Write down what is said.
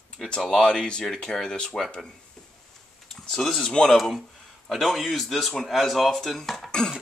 It's a lot easier to carry this weapon. So this is one of them. I don't use this one as often.